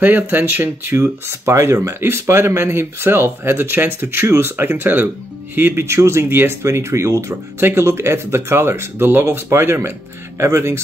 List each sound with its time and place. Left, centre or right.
0.0 s speech: right
6.2 s speech: right
6.6 s speech: right